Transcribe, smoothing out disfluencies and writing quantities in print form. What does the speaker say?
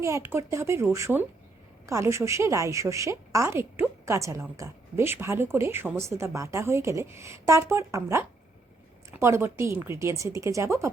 Add করতে হবে রসুন, কালো সর্ষে, রাই সর্ষে আর একটু কাঁচা লঙ্কা। বেশ ভালো করে সমস্তটা বাটা হয়ে গেলে তারপর আমরা পরবর্তী ইনগ্রিডিয়েন্টসের দিকে যাব বা।